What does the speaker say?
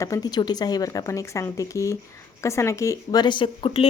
पण ती छोटीच आहे बरं का, पण एक सांगते की कसं ना की बरेचसे कुठली.